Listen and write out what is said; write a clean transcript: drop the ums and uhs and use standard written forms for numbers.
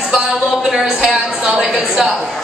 Bottle openers, hats, all that good stuff.